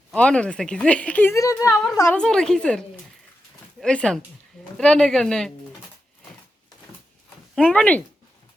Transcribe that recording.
On রয়েছে খিচে খিচে আবার আরো জোরে খিচের ওইসান রানে কেনে। হুমবানি।